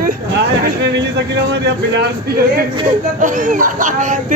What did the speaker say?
हटने नहीं सकी मैं बाजार से।